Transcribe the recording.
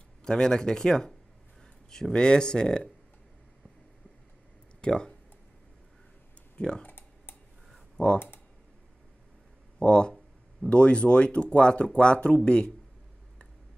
Tá vendo aqui daqui, ó? Deixa eu ver se é... Aqui, ó. Aqui, ó. Ó. Ó. 2844B.